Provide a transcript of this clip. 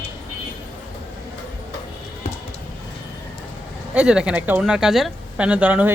এই যে দেখেন একটা ওড়নার কাজের প্যানেল ধরানো হয়ে।